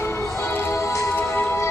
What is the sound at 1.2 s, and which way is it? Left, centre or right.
Music, left.